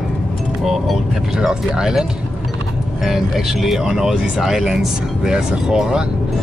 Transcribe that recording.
Or old capital of the island. And actually on all these islands there's a chora.